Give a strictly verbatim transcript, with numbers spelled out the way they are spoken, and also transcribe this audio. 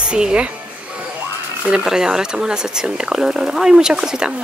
Sigue. Miren para allá, ahora estamos en la sección de color oro. Hay muchas cositas.